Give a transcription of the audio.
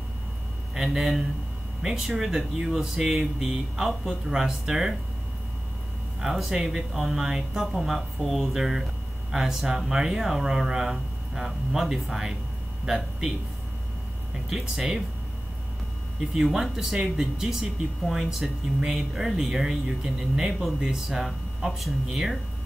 And then make sure that you will save the output raster. I'll save it on my TopoMap folder as Maria Aurora modified.tif. And click save. If you want to save the GCP points that you made earlier, you can enable this option here.